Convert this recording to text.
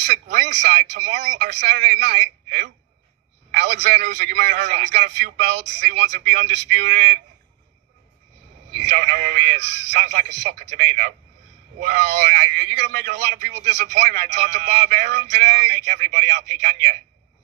Usyk ringside tomorrow or Saturday night. Who? Alexander Usyk, you might have heard of him. He's got a few belts. He wants to be undisputed. Don't know who he is. Sounds like a sucker to me, though. Well, you're going to make a lot of people disappointed. I talked to Bob Arum today. Make everybody happy, can you?